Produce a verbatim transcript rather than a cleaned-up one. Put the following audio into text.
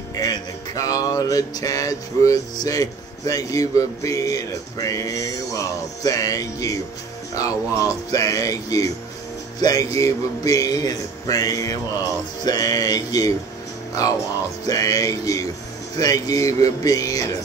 And the card attached would say, thank you for being a friend. Well, thank you. I want to thank you. Thank you for being a friend. Well, thank you. I want to thank you. Thank you for being a